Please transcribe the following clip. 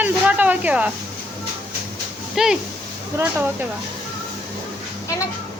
புரோட்டா ஓகேவா? டேய், புரோட்டா ஓகேவா? எனக்கு.